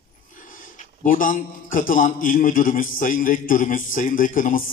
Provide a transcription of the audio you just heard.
Buradan katılan il müdürümüz, sayın rektörümüz, sayın dekanımız,